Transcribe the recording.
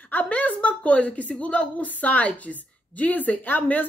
A mesma coisa que, segundo alguns sites dizem, é a mesma